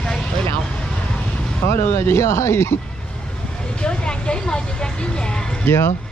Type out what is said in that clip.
Tới nào? Thôi được rồi chị ơi. Chị chưa trang trí, mời chị trang trí nhà. Gì hả?